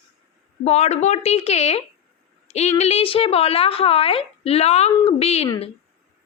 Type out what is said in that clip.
বরবটিকে ইংলিশে বলা হয় লং বিন।